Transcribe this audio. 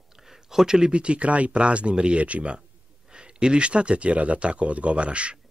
Hoće li biti kraj praznim riječima? Ili šta te tjera da tako odgovaraš?